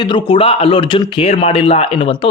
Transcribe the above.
ಇದ್ರು ಕೂಡ ಅಲ್ಲು ಅರ್ಜುನ್ ಕೇರ್ ಮಾಡಿಲ್ಲ ಎನ್ನುವಂತ.